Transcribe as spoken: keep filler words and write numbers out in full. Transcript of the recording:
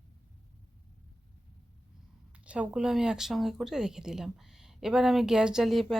সবগুলো আমি একসঙ্গে করে রেখে দিলাম। এবার আমি গ্যাস জ্বালিয়ে।